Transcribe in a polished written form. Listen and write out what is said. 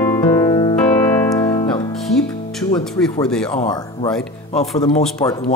Now keep 2 and 3 where they are, right? Well, for the most part,